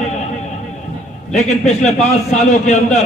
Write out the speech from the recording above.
लेकिन पिछले 5 सालों के अंदर।